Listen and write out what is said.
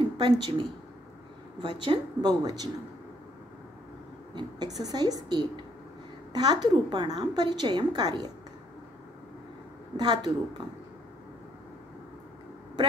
And Panchami, Vachan Bahuvachanam. And exercise 8. धातुरूपाणां परिचयं कारयत। धातुरूपं।